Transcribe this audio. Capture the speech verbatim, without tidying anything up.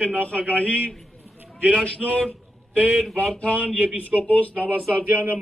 Նախագահի Գերաշնորհ Տեր Վարդան եպիսկոպոս Նավասարդյանը։